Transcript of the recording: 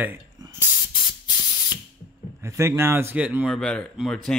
I think now it's getting more better, more tame.